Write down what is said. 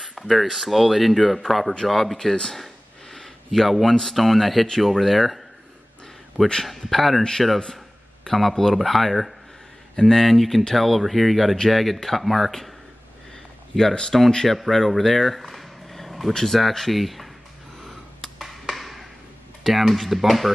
Very slow. They didn't do a proper job because you got one stone that hit you over there, which the pattern should have come up a little bit higher. And then you can tell over here you got a jagged cut mark. You got a stone chip right over there, which is actually damaged the bumper.